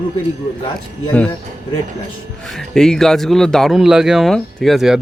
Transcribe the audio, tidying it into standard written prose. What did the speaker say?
গ্রুপেরই গাছ, পিয়ালিয়া red flash. এই গাছগুলো দারুণ লাগে আমার, ঠিক আছে। আর